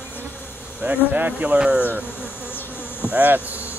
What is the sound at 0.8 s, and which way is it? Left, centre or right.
Speech, right.